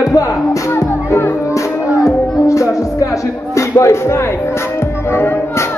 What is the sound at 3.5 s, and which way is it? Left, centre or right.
Speech, left.